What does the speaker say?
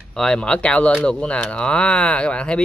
Rồi mở cao lên được luôn nè. Đó, các bạn thấy.